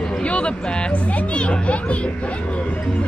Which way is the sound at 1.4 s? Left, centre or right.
Left.